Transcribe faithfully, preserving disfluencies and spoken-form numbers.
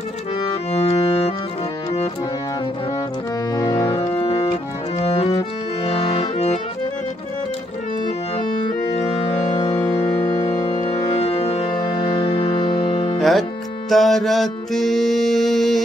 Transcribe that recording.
এক তারাতে।